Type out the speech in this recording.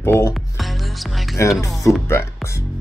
And food banks.